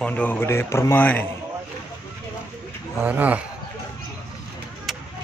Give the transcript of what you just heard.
Pondok Gede Permai. Parah.